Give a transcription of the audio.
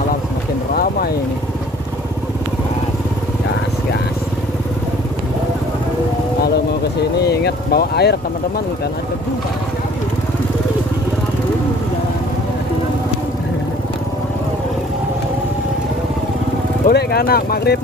Malam semakin ramai ini. Gas, gas, gas. Kalau mau ke sini ingat bawa air teman-teman, karena debu banyak sekali. Uleq kanak maghrib.